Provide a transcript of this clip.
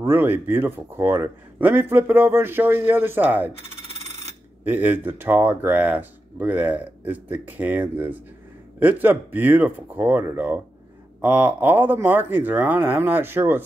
Really beautiful quarter. Let me flip it over and show you the other side. It is the Tallgrass. Look at that. It's the Kansas. It's a beautiful quarter, though. All the markings are on it. I'm not sure what